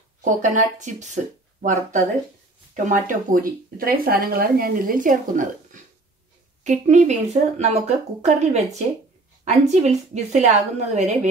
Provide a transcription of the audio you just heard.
Coconut chips വറുത്തത്, tomato puri, ഇത്രയും സാധനങ്ങളാണ് ഞാൻ ഇതിൽ ചേർക്കുന്നത്. കിഡ്നി ബീൻസ് നമുക്ക് കുക്കറിൽ വെച്ച് 5 വിസിലാകുന്നത് വരെ.